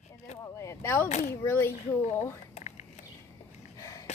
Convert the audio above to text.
And then I'll land. That would be really cool.